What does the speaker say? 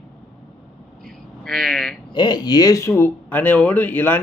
యేసు అనేవాడు ఇలాంటి.